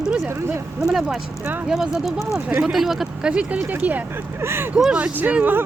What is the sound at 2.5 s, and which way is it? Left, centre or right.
Speech, centre.